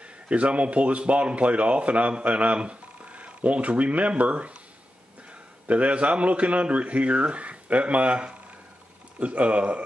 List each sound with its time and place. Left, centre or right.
0.3 s speech: right
5.7 s speech: right